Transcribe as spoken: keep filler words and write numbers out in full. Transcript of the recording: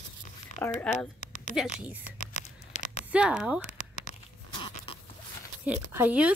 Are of veggies. So, here, I use